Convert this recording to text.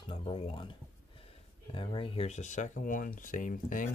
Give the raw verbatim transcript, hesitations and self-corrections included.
Number one. All right, here's the second one, same thing.